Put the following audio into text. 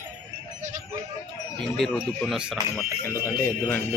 పిండి రుద్దుకొని వస్తారు అనమాట. ఎందుకంటే ఎద్దుల.